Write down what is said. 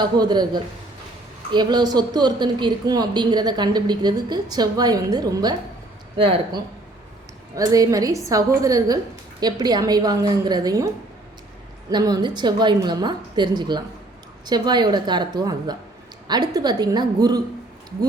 சகோதரர்கள் எவ்வளோ சொத்து ஒருத்தனுக்கு இருக்கும் அப்படிங்கிறத கண்டுபிடிக்கிறதுக்கு செவ்வாய் வந்து ரொம்ப இதாக இருக்கும். அதே மாதிரி சகோதரர்கள் எப்படி அமைவாங்கங்கிறதையும் நம்ம வந்து செவ்வாய் மூலமாக தெரிஞ்சுக்கலாம். செவ்வாயோட காரத்துவம் அதுதான். அடுத்து பார்த்திங்கன்னா குரு.